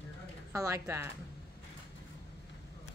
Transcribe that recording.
I like that.